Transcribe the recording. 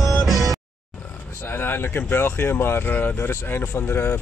We zijn eindelijk in België, maar er is een of andere